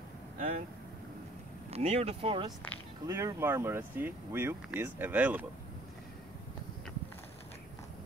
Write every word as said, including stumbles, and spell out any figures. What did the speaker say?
And near the forest, clear Marmara Sea view is available.